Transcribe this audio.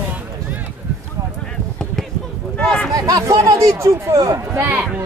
Bazd meg, hát szabadítsunk föl! Be!